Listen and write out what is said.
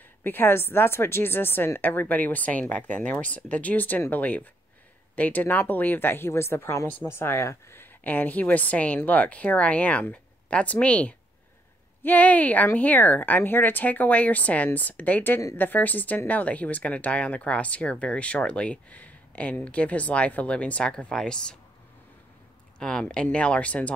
Because that's what Jesus and everybody was saying back then. The Jews didn't believe. They did not believe that he was the promised Messiah. And he was saying, look, here I am. That's me. Yay, I'm here. I'm here to take away your sins. The Pharisees didn't know that he was going to die on the cross here very shortly and give his life a living sacrifice and nail our sins